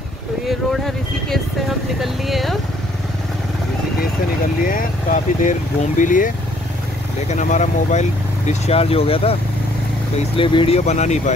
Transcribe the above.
तो ये रोड है ऋषिकेश से हम निकल लिए हैं अब। ऋषिकेश से निकल लिए हैं, काफ़ी देर घूम भी लिए, लेकिन हमारा मोबाइल डिस्चार्ज हो गया था तो इसलिए वीडियो बना नहीं पाए।